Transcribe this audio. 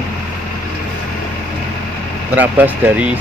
Terabas dari